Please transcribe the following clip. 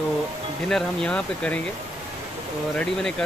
तो डिनर हम यहाँ पे करेंगे। तो रेडी मैंने कर।